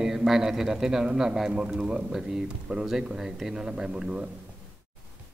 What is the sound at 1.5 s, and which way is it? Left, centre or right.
Speech, right.